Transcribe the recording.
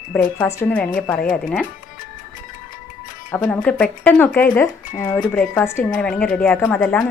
Breakfast എന്ന് വേണമെങ്കിൽ പറയാം അതിന്. അപ്പോൾ നമുക്ക് പെട്ടെന്നൊക്കെ ഇത് ഒരു ബ്രേക്ക്ഫാസ്റ്റ് ഇങ്ങനെ വേണമെങ്കിൽ റെഡിയാക്കാം. അതല്ലാന്ന്.